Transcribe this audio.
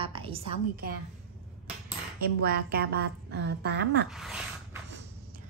37 60k. Em qua K38 ạ.